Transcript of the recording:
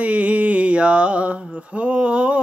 मैया हो।